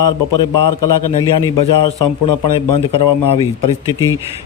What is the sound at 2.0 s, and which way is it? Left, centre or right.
Speech, left.